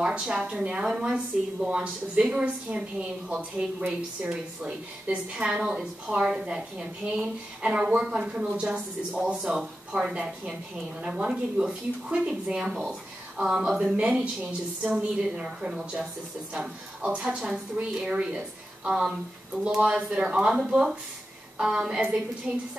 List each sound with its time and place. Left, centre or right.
0.0 s a woman's voice: centre
19.6 s a woman's voice: centre